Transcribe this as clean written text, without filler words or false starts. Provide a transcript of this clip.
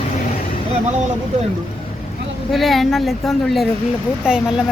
ಮಲ ಮಲ ಬೂತ ಉಂಡು. ತುಲೆ ಎಣ್ಣಲ್ಲಿ ಎತ್ತೊಂದು ಉಳ್ಳೇರು ಫುಲ್ ಬೂತಾಯಿ ಮಲ್ಲ.